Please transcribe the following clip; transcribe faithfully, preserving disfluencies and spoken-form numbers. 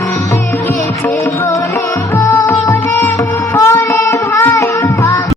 লেগেছে বনে বনে, ওরে ভাই।